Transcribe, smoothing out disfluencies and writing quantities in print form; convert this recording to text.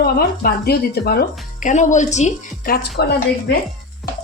আবার বাদ দিয়েও দিতে পারো। কেন বলছি, কাঁচকলা দেখবে।